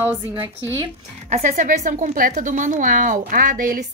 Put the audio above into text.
Manualzinho aqui. Acesse a versão completa do manual. Ah, daí eles